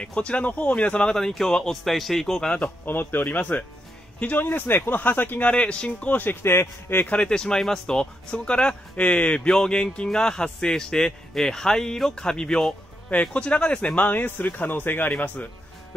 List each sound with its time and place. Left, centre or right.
0.0 s speech: centre
2.8 s speech: left
6.4 s speech: left
7.1 s speech: centre